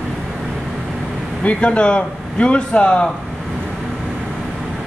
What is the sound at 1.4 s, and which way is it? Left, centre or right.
Speech, centre.